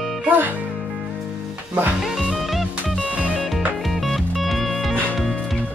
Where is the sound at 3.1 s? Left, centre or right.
Right.